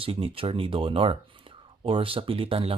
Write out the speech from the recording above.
Signature ni donor or sapilitan lang.